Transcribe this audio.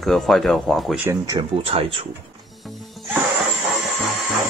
个坏掉的滑轨先全部拆除。